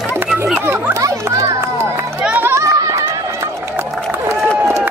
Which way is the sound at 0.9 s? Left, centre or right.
Right.